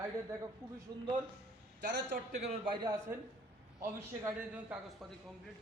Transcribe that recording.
গাড়িটা দেখো খুবই সুন্দর। যারা চট্টগ্রামের বাইরে আছেন অবশ্যই গাড়ির কাগজপাতি কমপ্লিট।